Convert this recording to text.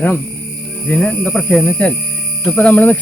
കാരണം ഇതിന് എന്താ പ്രത്യേകത എന്ന് വെച്ചാൽ ഇതിപ്പോൾ നമ്മൾ